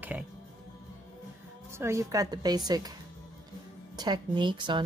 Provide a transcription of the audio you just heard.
Okay, so you've got the basic techniques on